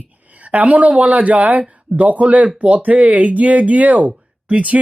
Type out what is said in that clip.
এমনও বলা যায়, দখলের পথে এগিয়ে গিয়েও পিছিয়ে।